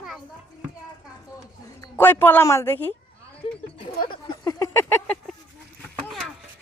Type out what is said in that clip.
কই পলা মাছ দেখি।